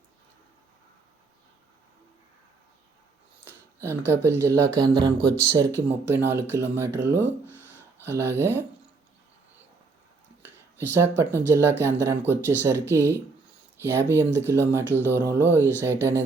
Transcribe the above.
అనకాపల్లి జిల్లా కేంద్రానికి వచ్చేసరికి 34 కిలోమీటర్లు. అలాగే విశాఖపట్నం జిల్లా కేంద్రానికి వచ్చేసరికి 58 కిలోమీటర్ల దూరంలో ఈ సైట్ అనేది.